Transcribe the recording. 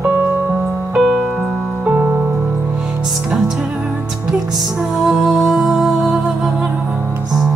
Scattered pixels.